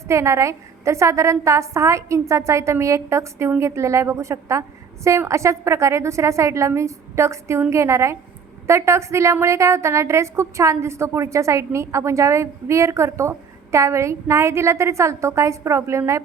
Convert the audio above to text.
देणार आहे. तर साधारणतः 6 इंचाचा इथं मी एक टक्स देऊन घेतलेला आहे, बघू शकता. सेम अशाच प्रकारे दुसऱ्या साईडला मी टक्स देऊन घेणार आहे. तर टक्स दिल्यामुळे काय होतं ना, ड्रेस खूप छान दिसतो पुढच्या साईडनी. आपण ज्यावेळी विअर करतो त्यावेळी. नाही दिला तरी चालतो, काहीच प्रॉब्लेम नाही.